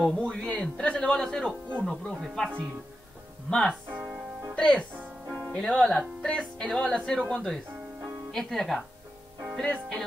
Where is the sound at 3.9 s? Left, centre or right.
Centre.